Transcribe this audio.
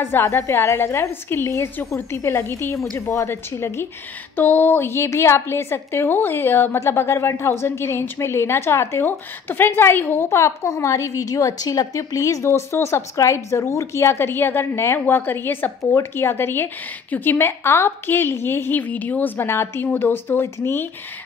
ज़्यादा प्यारा लग रहा है। और इसकी लेस जो कुर्ती पे लगी थी ये मुझे बहुत अच्छी लगी, तो ये भी आप ले सकते हो, मतलब अगर 1000 की रेंज में लेना चाहते हो तो। Friends I hope आपको हमारी वीडियो अच्छी लगती हो। प्लीज़ दोस्तों सब्सक्राइब ज़रूर किया करिए, अगर नए हुआ करिए, सपोर्ट किया करिए, क्योंकि मैं आपके लिए ही वीडियोस बनाती हूँ दोस्तों। इतनी